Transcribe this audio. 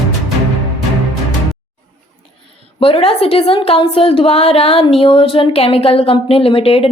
Baroda citizen council દ્વારા નિયોજન chemical company limited.